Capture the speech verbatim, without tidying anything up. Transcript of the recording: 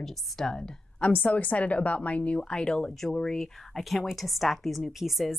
Stud. I'm so excited about my new Idol jewelry. I can't wait to stack these new pieces.